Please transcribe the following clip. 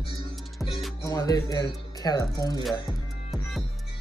I want to live in California.